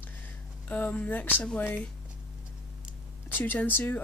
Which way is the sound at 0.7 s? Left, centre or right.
Left.